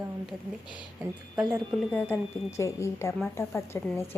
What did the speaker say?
ఉంటుంది. ఎంతో కలర్ఫుల్గా కనిపించే ఈ టమాటా పచ్చడిని.